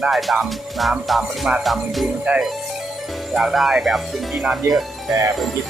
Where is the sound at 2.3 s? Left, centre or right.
Centre.